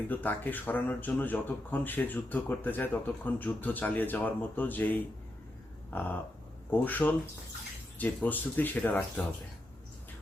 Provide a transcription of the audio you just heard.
কিন্তু তাকে সরানোর জন্য যতক্ষণ সে যুদ্ধ করতে চায় ততক্ষণ যুদ্ধ চালিয়ে যাওয়ার মতো যেই কৌশল, যে প্রস্তুতি, সেটা রাখতে হবে।